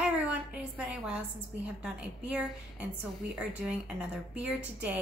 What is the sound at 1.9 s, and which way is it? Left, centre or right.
A woman's voice, centre.